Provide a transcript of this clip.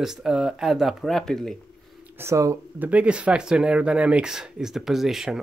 Just add up rapidly. So the biggest factor in aerodynamics is the position.